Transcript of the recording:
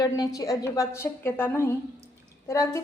बिघडण्याची अजिबात शक्यता नाही. तर अगदी.